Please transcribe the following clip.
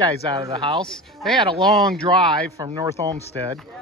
Guys out of the house. They had a long drive from North Olmsted.